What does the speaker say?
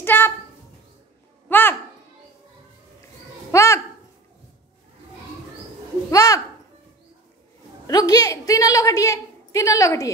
Stop. Walk walk walk. रुकिए, तीनों लोग हटिए, तीनों लोग हटिए।